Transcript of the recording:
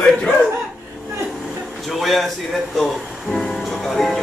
De show. Yo voy a decir esto, mucho cariño.